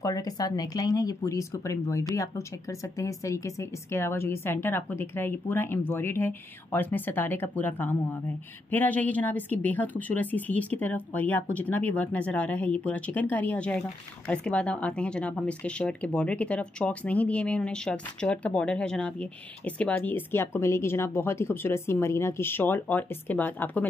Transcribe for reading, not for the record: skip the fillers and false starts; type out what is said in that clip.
Collar के साथ neckline है, ये पूरी इसके ऊपर एम्ब्रॉयडरी आप लोग चेक कर सकते हैं इस तरीके से। इसके अलावा जो ये सेंटर आपको दिख रहा है ये पूरा एम्ब्रॉयडर्ड है और इसमें सितारे का पूरा काम हुआ हुआ है। फिर आ जाइए जनाब इसकी बेहद खूबसूरत सी स्लीव्स की तरफ, और ये आपको जितना भी वर्क नज़र आ रहा है ये पूरा चिकनकारी आ जाएगा। और इसके बाद आते हैं जनाब हम इसके शर्ट के बॉर्डर की तरफ। चौक्स नहीं दिए हुए उन्होंने, शर्ट का बॉर्डर है जनाब ये। इसके बाद ये इसकी आपको मिलेगी जनाब बहुत ही खूबसूरत सी मरीना की शॉल, और इसके बाद आपको।